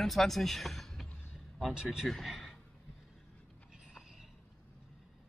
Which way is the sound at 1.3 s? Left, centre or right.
Centre.